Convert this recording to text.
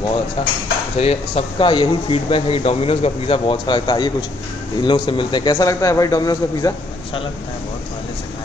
बहुत अच्छा। चलिए, सबका यही फीडबैक है कि डोमिनोज का पिज़्ज़ा बहुत अच्छा लगता है। आइए कुछ इन लोग से मिलते हैं। कैसा लगता है भाई डोमिनोज का पिज़्ज़ा? अच्छा लगता है, बहुत पहले से।